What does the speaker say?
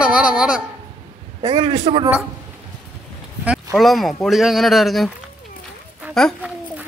വാടാ വാടാ, എങ്ങനെ ഇഷ്ടപ്പെട്ടോടാ? കൊള്ളാമോ? പൊളിയോ? എങ്ങനെ ഉണ്ടായിരുന്നു?